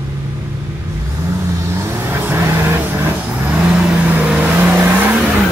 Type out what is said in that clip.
(no speech)